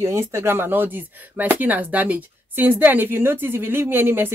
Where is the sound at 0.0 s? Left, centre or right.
Right.